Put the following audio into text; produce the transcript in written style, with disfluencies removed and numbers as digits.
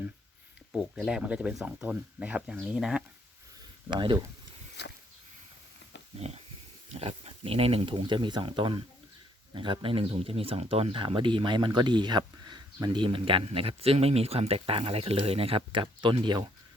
ปลูกแรกมันก็จะเป็น2ต้นนะครับ อย่างนี้นะฮะ ลองให้ดู นี่ นะครับนี้ใน1ถุงจะมี2ต้น นะครับ ใน1ถุงจะมี2ต้น ถามว่าดีไหมมันก็ดีครับ มันดีเหมือนกันนะครับ ซึ่งไม่มีความแตกต่างอะไรกันเลยนะครับ กับต้นเดียว